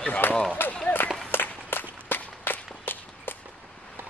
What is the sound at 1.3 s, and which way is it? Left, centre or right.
Walk, left.